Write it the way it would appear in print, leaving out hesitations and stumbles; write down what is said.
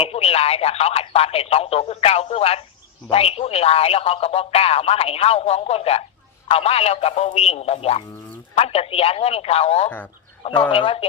ทุนหลาย ถ้าเขาหัดปาดให้สองตัวคือเก่า คือว่า บ่ ได้ทุนหลายแล้วเขาก็บ่กล้าเอามาให้เฮา ของคนก็เอามาแล้วก็บ่วิ่งบัดนี้ มันก็เสียเงินเขา ครับ มันบอกเลยว่าเสี